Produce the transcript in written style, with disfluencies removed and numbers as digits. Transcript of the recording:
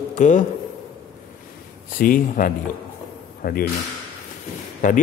Ke si radionya. Radio.